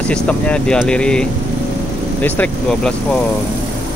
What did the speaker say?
Sistemnya dialiri listrik 12 volt.